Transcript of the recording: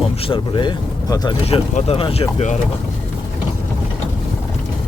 Yapmamışlar burayı. Patinaj yapıyor araba.